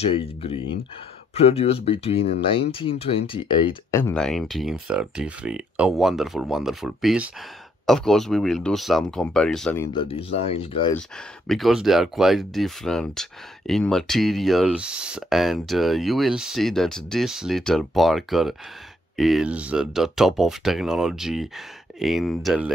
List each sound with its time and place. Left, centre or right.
0.0 s speech: centre
11.0 s speech: centre